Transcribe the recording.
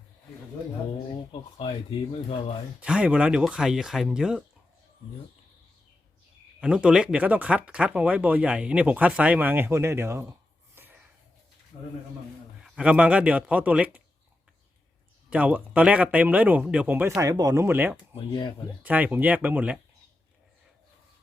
โอ้โหก็ไข่ทีไม่เท่าไหร่ ใช่เวลาเดี๋ยวว่าไข่มันเยอะ เยอะ อันนู้นตัวเล็กเดี๋ยวก็ต้องคัดมาไว้บ่อใหญ่นี่ผมคัดไซส์มาไงพวกเนี้ยเดี๋ยว เอาเรื่องในกำลังอะไร อากำมังก็เดี๋ยวเพราะตัวเล็กจะเอาตอนแรกก็เต็มเลยหนูเดี๋ยวผมไปใส่บ่อนู้นหมดแล้ว มาแยกกันเลย ใช่ผมแยกไปหมดแล้ว